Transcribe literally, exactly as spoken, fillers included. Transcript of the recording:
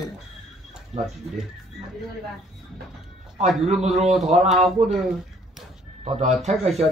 那地的。啊，就是么子咯，他那过头，他他太个小。